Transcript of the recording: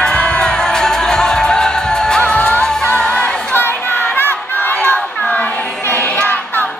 โอ้เธอช่วยน่ารักน้อยลงหน่อยไม่อยากต้อง